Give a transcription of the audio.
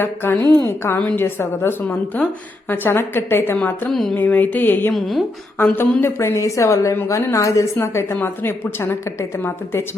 కానీ కామెంట్ చేస్తావు కదా సుమంత్, చెనక్కట్టు అయితే మాత్రం మేమైతే వేయము. అంతకుముందు ఎప్పుడైనా వేసేవాళ్ళేమో కానీ నాకు తెలిసి నాకైతే మాత్రం ఎప్పుడు చెనక్కట్టు అయితే మాత్రం తెచ్చి.